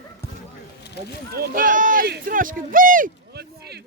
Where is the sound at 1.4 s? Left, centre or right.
Right.